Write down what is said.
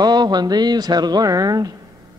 So when these had learned